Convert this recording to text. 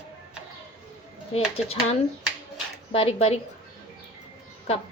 हे याचे छान बारीक बारीक काप.